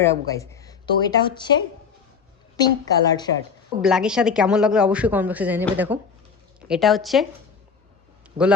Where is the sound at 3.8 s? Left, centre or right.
Centre.